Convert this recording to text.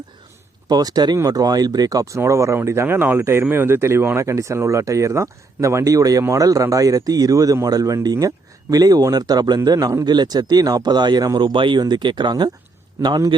Power steering மற்றும் oil break ஆப்ஷனோட வர வண்டி தாங்க. நாலு டயருமே வந்து தெளிவான கண்டிஷனில் உள்ள டயர் தான். இந்த வண்டியுடைய மாடல் 2020 மாடல் வண்டிங்க. விலை ஓனர் தரப்புலேருந்து 4,40,000 ரூபாய் வந்து கேட்குறாங்க. நான்கு.